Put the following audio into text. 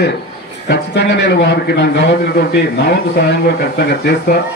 ఖచ్చితంగా నేను వారికి నాకు కావాల్సినటువంటి నా వంతు సహాయం కూడా ఖచ్చితంగా చేస్తా.